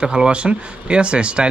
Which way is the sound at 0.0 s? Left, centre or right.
Right.